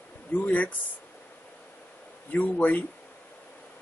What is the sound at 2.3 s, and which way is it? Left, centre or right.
Speech, left.